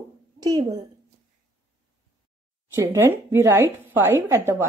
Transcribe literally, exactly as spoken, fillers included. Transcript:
Table. Children, we write five at the